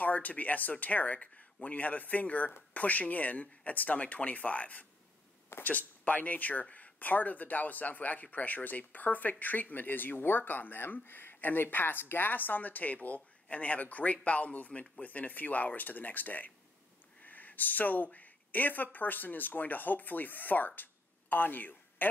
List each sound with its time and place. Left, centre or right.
0.0 s speech: left